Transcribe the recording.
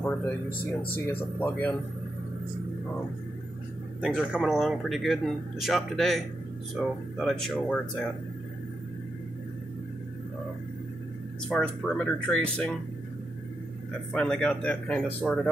Over to UCNC as a plug-in. Things are coming along pretty good in the shop today, so thought I'd show where it's at. As far as perimeter tracing, I finally got that kind of sorted